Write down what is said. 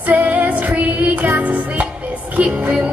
Says Creek, got to sleep is keeping.